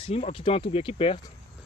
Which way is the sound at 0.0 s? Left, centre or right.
Left.